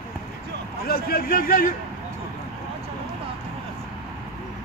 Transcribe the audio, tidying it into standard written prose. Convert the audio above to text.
Güzel güzel güzel güzel.